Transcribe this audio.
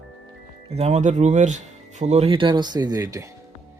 এই যে আমাদের রুমের ফ্লোর হিটার হচ্ছে এই যে এইটা।